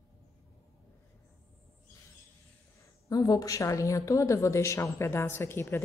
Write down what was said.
Não vou puxar a linha toda, vou deixar um pedaço aqui pra